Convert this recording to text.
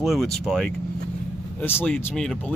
Fluid spike. This leads me to believe.